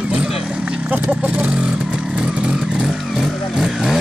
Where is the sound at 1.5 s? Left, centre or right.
Right.